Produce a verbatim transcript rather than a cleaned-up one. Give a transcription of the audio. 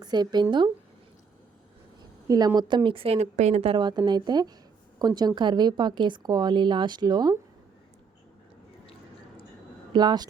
Mix అయిపోయిందో ఇలా మొత్తం మిక్స్ అయిపోయిన తర్వాతనైతే కొంచెం కరివేపాకు వేసుకోవాలి లాస్ట్లో. లాస్ట్.